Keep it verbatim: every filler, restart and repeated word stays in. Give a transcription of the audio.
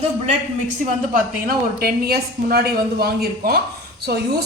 Bullet mixie வந்து பார்த்தீங்கன்னா ஒரு டென் இயர்ஸ்க்கு முன்னாடி வந்து வாங்கியிருக்கோம். So use.